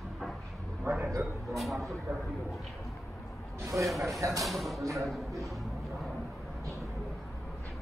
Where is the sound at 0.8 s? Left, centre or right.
Right.